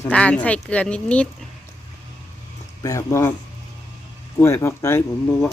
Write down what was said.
ตาลใส่เกลือนิด แปลกบ่ครับ กล้วยภาคใต้ผมบ่ว่า